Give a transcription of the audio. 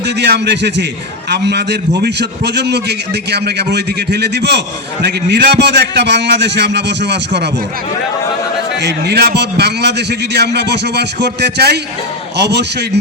দিয়ে আমরা এসেছি, আমাদের ভবিষ্যৎ প্রজন্মকে দেখে আমরা কেমন ওই দিকে ঠেলে দিব, নাকি নিরাপদ একটা বাংলাদেশে আমরা বসবাস করাবো? এই নিরাপদ বাংলাদেশে যদি আমরা বসবাস করতে চাই, অবশ্যই।